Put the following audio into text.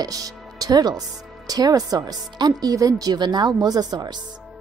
Fish, turtles, pterosaurs, and even juvenile mosasaurs.